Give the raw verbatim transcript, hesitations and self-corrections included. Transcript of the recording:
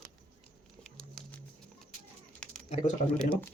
এক করে সব সবজিগুলো কেটে নেবো।